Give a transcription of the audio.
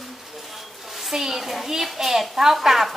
4 ถึง 21 เท่ากับ